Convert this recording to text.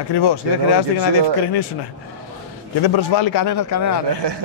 Ακριβώς, δεν χρειάστηκε να διευκρινίσουν. Και δεν προσβάλλει κανένας κανέναν.